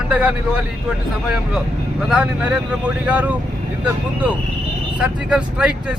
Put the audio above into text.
అండగా నిలవాలి. ఇటువంటి సమయంలో ప్రధాని నరేంద్ర మోడీ గారు ఇంతకు ముందు సర్జికల్ స్ట్రైక్ చేసి.